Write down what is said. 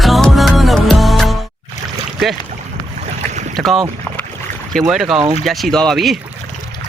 ကဲတကောင်ရေမွဲတကောင်ရရှိသွားပါပြီ။